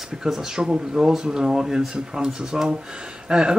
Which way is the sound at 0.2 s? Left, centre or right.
Centre.